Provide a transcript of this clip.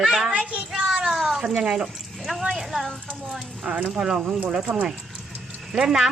ไม่คิดรอลง ทำยังไงลูก แล้วก็ลงข้างบน น้องพลอยลองข้างบนแล้วทำไง เล่นน้ำ